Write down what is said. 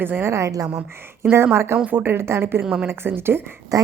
Designer ஆகிடலாம் ma'am. இந்த இதை மறக்காமல் ஃபோட்டோ எடுத்து அனுப்பிடுங்க மேம் எனக்கு செஞ்சுட்டு.